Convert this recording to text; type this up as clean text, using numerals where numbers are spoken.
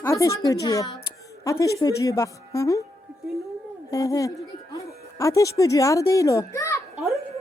Ateş böceği. Ateş böceği bak. Hı hı. Belli olmaz. He he. Ateş böceği, arı değil o. Arı gibi.